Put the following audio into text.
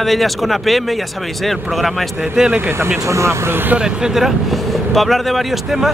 De ellas con APM, ya sabéis, el programa este de tele, que también son una productora, etcétera, para hablar de varios temas.